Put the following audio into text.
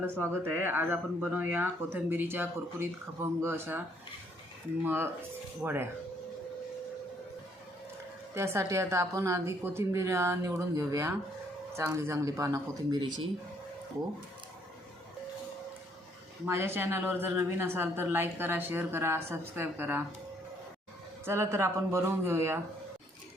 स्वागत आहे. आज आपण बनवूया कोथिंबिरीच्या कुरकुरीत खमंग अशा वड्या. त्यासाठी आता आपण आधी कोथिंबीर निवडून घेऊया, चांगली चांगली पानं कोथिंबिरीची. हो, माझ्या चॅनलवर जर नवीन असाल तर लाईक करा, शेअर करा, सबस्क्राईब करा. चला तर आपण बनवून घेऊया.